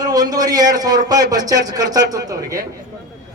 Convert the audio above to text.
1,500-2,000 ರೂಪಾಯಿ bus charge ಖರ್ಚಾಗ್ತದೆ ಅವರಿಗೆ.